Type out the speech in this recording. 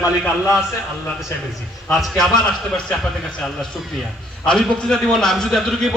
মালিক আল্লাহ আছে, আল্লাহ কাছে পেয়েছি। আজকে আবার আসতে পারছি আপনাদের কাছে, আল্লাহ শুকরিয়া। আমি বক্তৃতা দিব না, আমি শুধু এতটুকুই।